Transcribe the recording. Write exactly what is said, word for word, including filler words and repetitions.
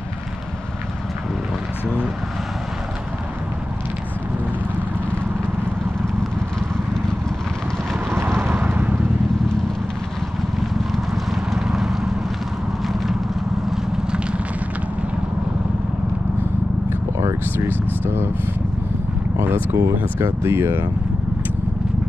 Lights up. A couple R X threes and stuff. Oh, that's cool. It's got the uh,